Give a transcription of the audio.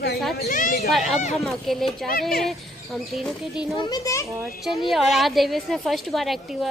के साथ, पर अब हम अकेले जा रहे हैं, हम तीनों के तीनों। और चलिए, और आज देवेश ने फर्स्ट बार एक्टिवा।